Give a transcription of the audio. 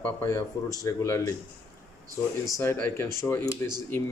Papaya fruits regularly. So inside I can show you this.